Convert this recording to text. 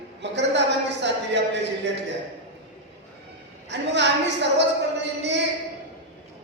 मकरंद आबांनी साथ दिली आपल्या जिल्ह्यातल्या. आणि मग आम्ही सर्वच मंडळींनी.